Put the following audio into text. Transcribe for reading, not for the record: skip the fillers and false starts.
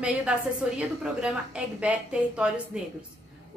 Meio da assessoria do programa Egbé Territórios Negros.